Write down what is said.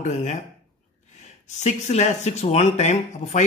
போட்டுக்கோங்க. 6ல் 6 one time, அப்போ 5.